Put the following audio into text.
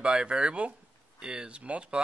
By a variable is multiply.